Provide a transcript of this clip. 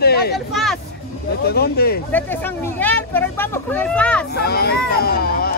Del FAS. ¿Desde dónde? Desde San Miguel, pero hoy vamos con el FAS.